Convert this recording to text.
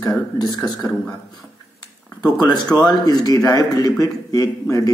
Discuss करूंगा। तो cholesterol is derived lipid, एक।